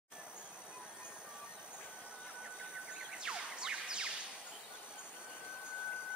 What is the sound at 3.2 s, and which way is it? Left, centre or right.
Music, centre.